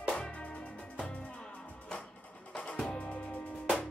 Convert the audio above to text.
(no speech)